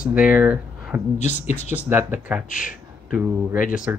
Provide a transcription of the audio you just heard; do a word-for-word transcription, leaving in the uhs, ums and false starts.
There. Just it's just that the catch to register.